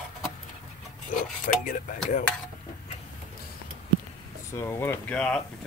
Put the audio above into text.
If I can get it back out. So what I've got,